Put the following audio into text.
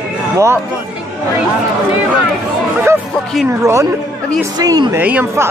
What? I don't fucking run. Have you seen me? I'm fat.